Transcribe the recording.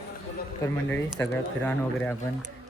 तर मंडळी, सगळ्या फिराण वगैरे आपण.